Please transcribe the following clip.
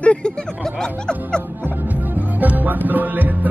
Cuatro letras.